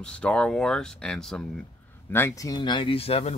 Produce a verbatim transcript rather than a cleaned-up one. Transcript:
Star Wars and some nineteen ninety-seven.